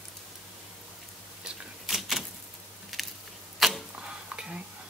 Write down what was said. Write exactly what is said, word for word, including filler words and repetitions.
Okay.